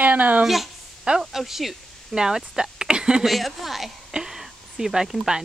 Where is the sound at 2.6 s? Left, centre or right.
Centre.